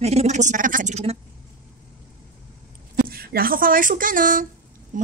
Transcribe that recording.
然后画完树干呢，我们。